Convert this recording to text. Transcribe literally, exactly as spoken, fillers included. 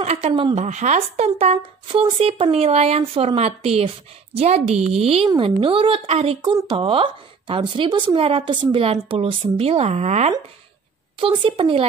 Akan membahas tentang fungsi penilaian formatif. Jadi, menurut Arikunto tahun seribu sembilan ratus sembilan puluh sembilan, fungsi penilaian